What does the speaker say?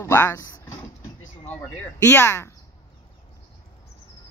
Us. This one over here. Yeah.